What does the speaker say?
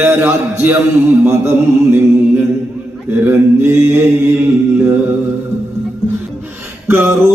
രാജ്യം മതം നിങ്ങൾ തിരഞ്ഞേയില്ല.